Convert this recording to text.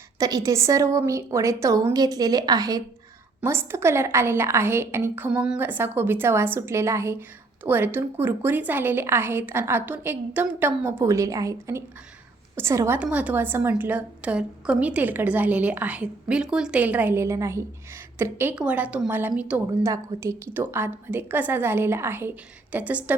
तर इथे सर्व मी वडे तळून घेतलेले आहेत. मस्त कलर आलेला आहे आणि खमंग असा कोबीचा वास सुटलेला आहे. वरतून कुरकुरीत झालेले आहेत आणि आतून एकदम टम्म फुगलेले आहेत. आणि सर्वात महत्त्वाचं म्हटलं तर कमी तेलकट झालेले आहेत, बिलकुल तेल राहिलेलं नाही. तर एक वडा तुम्हाला मी तोडून दाखवते की तो आतमध्ये कसा झालेला आहे. त्याचं.